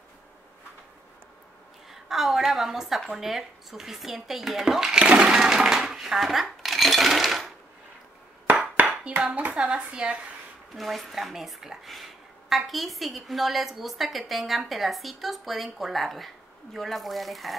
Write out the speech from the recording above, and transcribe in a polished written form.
Ahora vamos a poner suficiente hielo en una jarra y vamos a vaciar nuestra mezcla. Aquí, si no les gusta que tengan pedacitos, pueden colarla. Yo la voy a dejar.